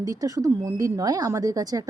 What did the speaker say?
মন্দিরটা শুধু মন্দির নয়, আমাদের কাছে একটা।